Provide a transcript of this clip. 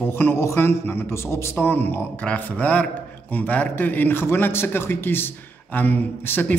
Volgende oggend, nou moet ons opstaan, maak reg vir werk, kom werk toe en gewoonlik sulke goedjies sit nie.